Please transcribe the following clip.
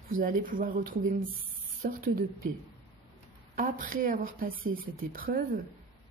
Vous allez pouvoir retrouver une sorte de paix. Après avoir passé cette épreuve,